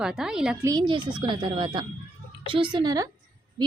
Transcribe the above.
తర్వాత ఇలా క్లీన్ చేసేసుకున్న తర్వాత చూస్తున్నారా?